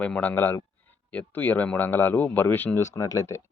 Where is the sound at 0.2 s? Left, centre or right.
Left.